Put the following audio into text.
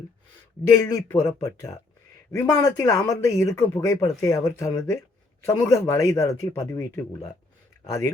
டெல்லி புறப்பட்டார். விமானத்தில் அமர்ந்து இருக்கும் புகைப்படத்தை அவர் தனது சமூக வலைதளத்தில் பதிவிட்டு உள்ளார். அதில்.